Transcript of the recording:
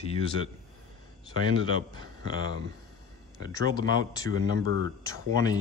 To use it. So I ended up, I drilled them out to a number 20.